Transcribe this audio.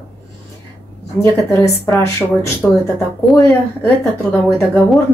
Некоторые спрашивают, что это такое. Это трудовой договор.